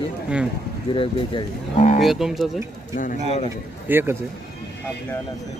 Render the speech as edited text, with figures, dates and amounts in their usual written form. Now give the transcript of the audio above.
0142. हे तुमचंच आहे? नाही नाही, एवढाच आहे. एकच आहे. आपल्याला.